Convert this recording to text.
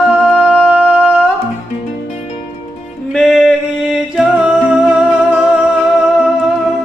मेरी जान।